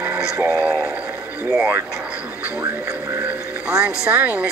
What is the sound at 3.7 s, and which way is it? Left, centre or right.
Speech, centre.